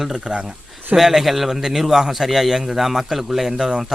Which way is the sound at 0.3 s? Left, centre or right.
Centre.